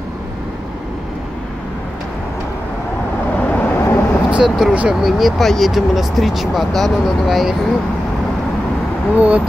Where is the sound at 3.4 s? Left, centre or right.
Centre.